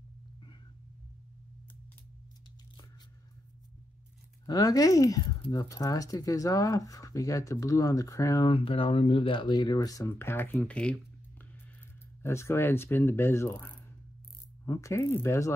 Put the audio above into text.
Okay, the plastic is off. We got the blue on the crown, but I'll remove that later with some packing tape. Let's go ahead and spin the bezel. Okay, bezel.